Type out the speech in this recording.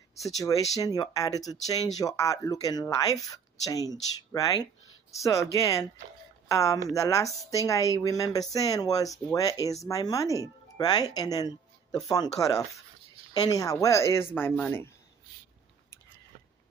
Situation, your attitude change, your outlook in life change, right? So again, the last thing I remember saying was, "Where is my money?" Right? And then the phone cut off. Anyhow, where is my money?